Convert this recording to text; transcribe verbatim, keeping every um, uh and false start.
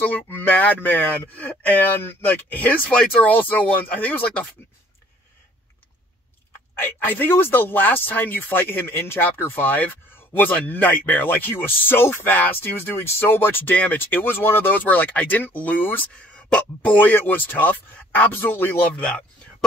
Madman, and like his fights are also ones, I think it was like the, I, I think it was the last time you fight him in chapter five was a nightmare. Like, he was so fast, he was doing so much damage. It was one of those where, like, I didn't lose, but boy, it was tough. Absolutely loved that.